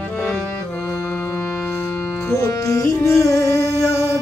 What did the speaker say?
ক্ষতি নেই।